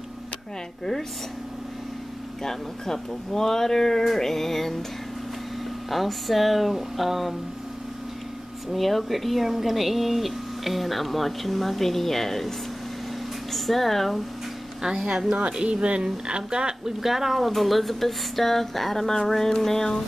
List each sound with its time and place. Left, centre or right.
2.4 s speech: centre
5.9 s speech: centre
8.7 s speech: centre
14.8 s speech: centre
15.0 s speech: right
17.0 s speech: centre